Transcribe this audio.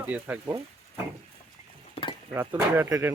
দিয়ে থাকবো। রাতুল ভাইয়া ট্রেড।